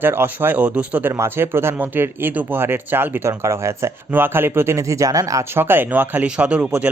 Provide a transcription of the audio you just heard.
অসহায় ও দুস্থদের মাঝে প্রধানমন্ত্রীর ঈদ উপহারের চাল বিতরণ করা হয়েছে। নোয়াখালী প্রতিনিধি জানান, আজ সকালে নোয়াখালী সদর উপজেলা।